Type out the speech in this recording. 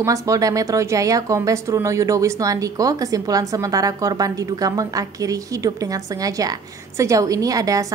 Humas Polda Metro Jaya Kombes Trunoyudo Wisnu Andiko, kesimpulan sementara korban diduga mengakhiri hidup dengan sengaja. Sejauh ini ada